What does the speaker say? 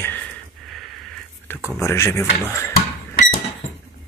В такому режимі воно.